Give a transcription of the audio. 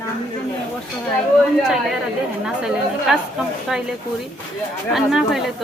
আমি জানি অসহায়, মন চাইলে এরা দেখে, না চাইলে নেই। কাজ কাম পাইলে করি, আর না পাইলে তো।